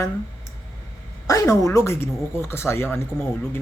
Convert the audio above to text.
Ay, nahulog. Ay, Ginoo ko, kasayang. Ani ko mahulog.